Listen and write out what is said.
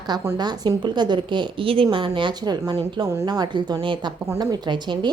కాకుండా సింపుల్గా దొరికే ఇది మన న్యాచురల్, మన ఇంట్లో ఉన్న వాటితోనే తప్పకుండా మీరు ట్రై చేయండి.